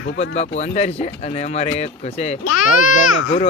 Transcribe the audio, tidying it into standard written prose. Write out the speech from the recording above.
ભૂપત બાપુ અંદર છે અને અમારે એક છે ભાવેશભાઈનો ભૂરો.